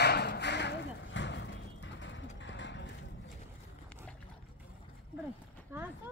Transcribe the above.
بره.